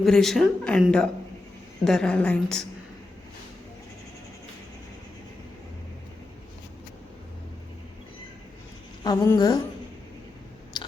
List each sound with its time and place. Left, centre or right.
0.0 s speech: centre
9.0 s a sound: centre
10.8 s chewing: centre